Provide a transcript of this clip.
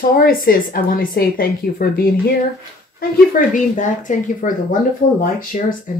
Tauruses, I want to say thank you for being here. Thank you for being back. Thank you for the wonderful likes, shares, and